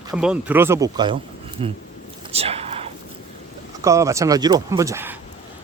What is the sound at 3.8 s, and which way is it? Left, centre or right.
Speech, centre.